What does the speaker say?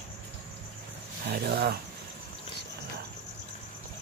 Aduh. Bismillah.